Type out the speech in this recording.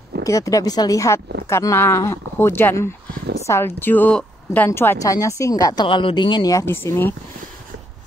Kita tidak bisa lihat karena hujan salju dan cuacanya sih nggak terlalu dingin ya di sini.